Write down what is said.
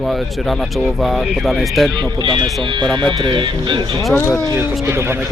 czy rana czołowa, podane jest tętno, podane są parametry życiowe poszkodowanego.